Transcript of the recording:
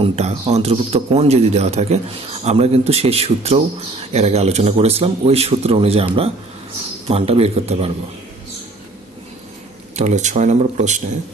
কোণটা অন্তর্ভুক্ত কোণ যদি দেওয়া থাকে, আমরা কিন্তু সেই সূত্রও এর আগে আলোচনা করেছিলাম, ওই সূত্র অনুযায়ী আমরা মানটা বের করতে পারবো। তাহলে 6 নম্বর প্রশ্নে।